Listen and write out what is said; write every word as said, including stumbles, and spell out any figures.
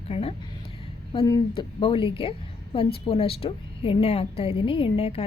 ಒಂದು ಬೌಲಿಗೆ ಒಂದು ಸ್ಪೂನಷ್ಟು ಎಣ್ಣೆ ಹಾಕ್ತಾಯಿದ್ದೀನಿ. ಎಣ್ಣೆ.